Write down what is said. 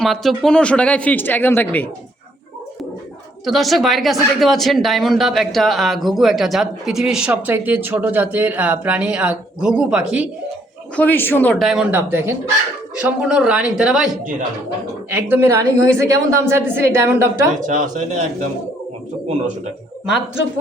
মাত্র 1500 টাকায় ফিক্সড একদম থাকবে। তো দর্শক, বাইরের কাছে দেখতে পাচ্ছেন ডায়মন্ড ডাব একটা ঘুঘু একটা জাত, পৃথিবীর সবচাইতে ছোট জাতের প্রাণী ঘুঘু পাখি। খুবই সুন্দর ডায়মন্ড ডাব দেখেন, সম্পূর্ণ রানিং, তাই না ভাই? জি, রানিং। একদমই রানিং হয়েছে। কেমন দাম চাইতেছেন এই ডায়মন্ড ডাবটা? চা আছে একদম মাত্র 1500 টাকা। মাত্র।